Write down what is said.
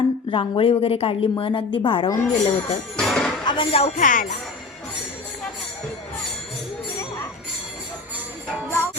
रांगोळी वगैरे काढली, मन अगदी भारावून गेलं होतं. आपण जाऊ खेळायला.